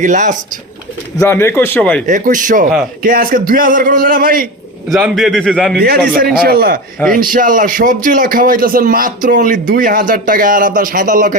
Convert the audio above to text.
Last? যান 2100 ভাই। 2100। হ্যাঁ। কে আজকে 2000 করে না ভাই? জান দিয়ে দিছি, জান। দিয়ে দিচ্ছেন ইনশাল্লাহ। হ্যাঁ। ইনশাল্লাহ সবজি লক্ষা পাইতেছেন মাত্র অনলি 2000 টাকা। আর আপনার সাদা লক্ষা।